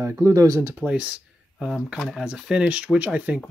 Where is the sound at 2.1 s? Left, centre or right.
Centre.